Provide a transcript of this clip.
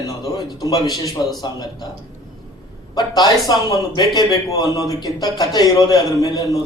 ಅನ್ನೋದು ಇದು ತುಂಬ ವಿಶೇಷವಾದ ಸಾಂಗ್ ಅಂತ. ಬಟ್ ತಾಯಿ ಸಾಂಗ್ ಒಂದು ಬೇಕೇ ಬೇಕು ಅನ್ನೋದಕ್ಕಿಂತ ಕತೆ ಇರೋದೇ ಅದ್ರ ಮೇಲೆ ಅನ್ನೋದು.